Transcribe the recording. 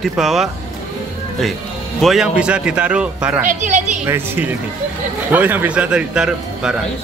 Dibawa, buah yang bisa ditaruh barang. Leci, leci. Leci ini. Buah yang bisa ditaruh barang.